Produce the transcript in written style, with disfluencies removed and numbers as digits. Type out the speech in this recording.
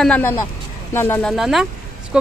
На.